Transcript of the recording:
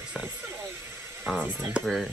Sense. Thank you for